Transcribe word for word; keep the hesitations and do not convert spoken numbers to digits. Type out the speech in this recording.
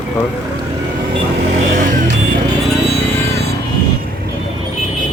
Huh?